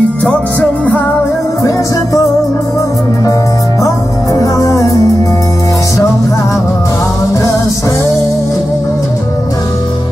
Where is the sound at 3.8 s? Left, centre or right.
Left.